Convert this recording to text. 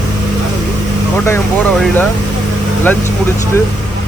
கோட்டயம் போகிற வழியில் லஞ்ச் முடிச்சுட்டு.